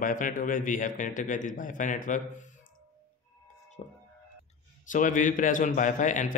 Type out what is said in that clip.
Wi-Fi network, guys, we have connected, guys, this Wi-Fi network. So I will press on Wi-Fi and.